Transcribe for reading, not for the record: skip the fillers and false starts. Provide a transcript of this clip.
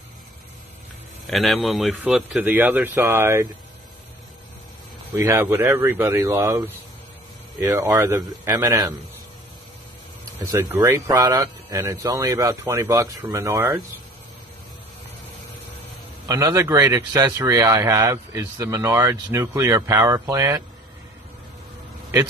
And then when we flip to the other side, we have what everybody loves, are the M&Ms. It's a great product, and it's only about 20 bucks from Menards. Another great accessory I have is the Menards nuclear power plant. It's